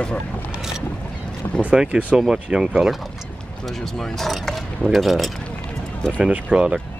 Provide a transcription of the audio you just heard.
Well, thank you so much, young feller. Pleasure's mine, sir. Look at that. The finished product.